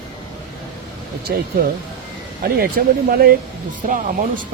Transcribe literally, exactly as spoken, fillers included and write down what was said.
याच्या इथं आणि याच्यामध्ये मला एक दुसरा अमानुष.